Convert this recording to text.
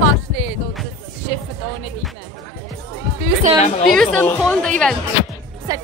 Fast nicht und das schifft auch nicht rein. Bei unserem Kundenevent. Es hat